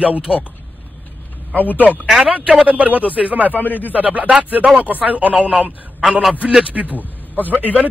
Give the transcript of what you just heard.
I will talk. I will talk. I don't care what anybody wants to say. It's not my family, this, that, that, that one concern on our and on our village people. Because if any